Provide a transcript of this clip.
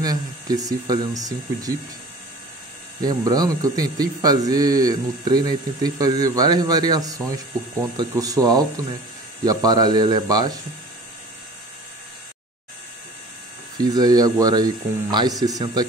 Né? Aqueci fazendo 5 dip. Lembrando que eu tentei fazer no treino aí, tentei fazer várias variações por conta que eu sou alto, né? E a paralela é baixa. Fiz aí agora aí com mais 60